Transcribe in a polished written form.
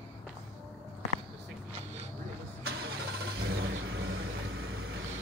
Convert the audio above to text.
The 60 realistic.